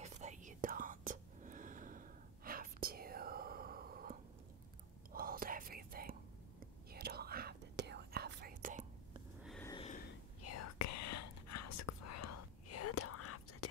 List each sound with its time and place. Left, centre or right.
0.0 s whispering: right
9.4 s sniff: centre
9.7 s snort: left
10.4 s whispering: left